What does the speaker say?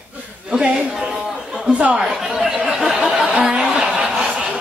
Okay? I'm sorry. All right?